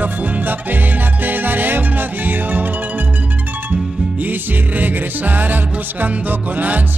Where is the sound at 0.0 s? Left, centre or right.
Right.